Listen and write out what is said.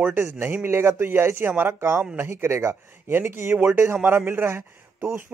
Voltage नहीं मिलेगा तो ये आईसी हमारा काम नहीं करेगा, यानी कि ये वोल्टेज हमारा मिल रहा है तो उस।